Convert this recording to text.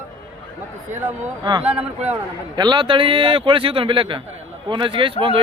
ಮತ್ತು ಸೇಲಮು ಎಲ್ಲ ನಮ್ಮಲ್ಲಿ ಕೋಳಿ ಅವ ನಮ್ಮಲ್ಲಿ. ಎಲ್ಲ ತಳಿ ಕೋಳಿ ಸಿಗ್ತಾನೆ ಬಿಲ್ಲಕ್ಕ. ಫೋನ್ ಹಚ್ಚಿಗೆ ಬಂದು.